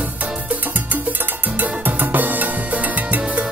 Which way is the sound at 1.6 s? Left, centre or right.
Right.